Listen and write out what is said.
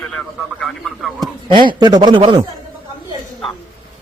കേട്ടോ, പറഞ്ഞു പറഞ്ഞു.